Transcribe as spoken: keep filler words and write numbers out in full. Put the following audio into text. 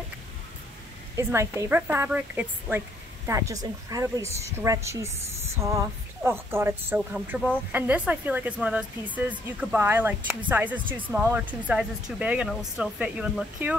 Is my favorite fabric. It's like that just incredibly stretchy, soft. Oh God, it's so comfortable. And this I feel like is one of those pieces you could buy like two sizes too small or two sizes too big and it'll still fit you and look cute.